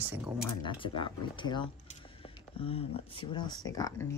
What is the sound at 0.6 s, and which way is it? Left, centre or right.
Speech, centre.